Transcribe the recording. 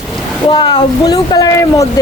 Wow, blue কালারের মধ্যে।